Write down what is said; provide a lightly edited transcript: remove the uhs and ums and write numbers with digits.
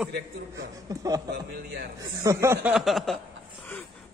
Direktur bank 2 miliar.